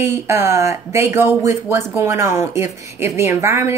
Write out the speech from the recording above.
They go with what's going on. If the environment